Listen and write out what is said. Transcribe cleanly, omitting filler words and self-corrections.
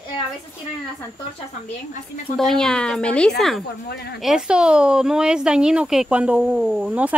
A veces tiran en las antorchas también. Así me Doña Melissa, esto no es dañino que cuando no